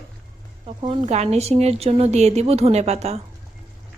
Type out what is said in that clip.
তখন গার্নিশিংয়ের জন্য দিয়ে দিব ধনেপাতা।